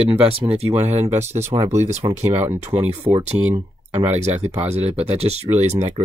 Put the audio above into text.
Good investment if you went ahead and invested this one. I believe this one came out in 2014. I'm not exactly positive, but that just really isn't that great.